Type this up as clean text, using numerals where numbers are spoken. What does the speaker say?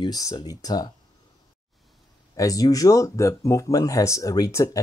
Sellita. As usual, the movement has a rated